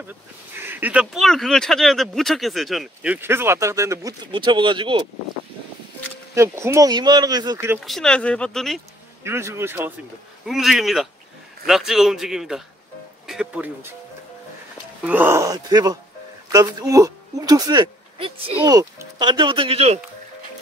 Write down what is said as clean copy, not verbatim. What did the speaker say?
일단 볼 그걸 찾아야 하는데 못 찾겠어요. 저는 여기 계속 왔다 갔다 했는데 못 잡아가지고 그냥 구멍 이만한 거 있어서 그냥 혹시나 해서 해봤더니 이런 식으로 잡았습니다. 움직입니다. 낙지가 움직입니다. 갯벌이 움직입니다. 우와, 대박. 나도 우와, 엄청 세. 그치? 안 잡았던 게죠?